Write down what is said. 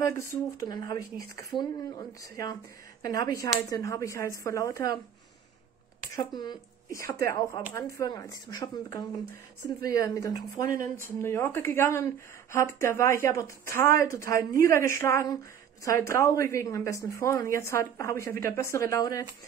Gesucht und dann habe ich nichts gefunden und ja, dann habe ich halt vor lauter Shoppen, ich hatte auch am Anfang, als ich zum Shoppen gegangen bin, sind wir mit unseren Freundinnen zum New Yorker gegangen, da war ich aber total, total niedergeschlagen, total traurig wegen meinem besten Freund und jetzt habe ich ja wieder bessere Laune.